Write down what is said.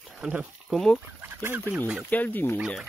Anam, Pamuk, gel de mine, gel de mine.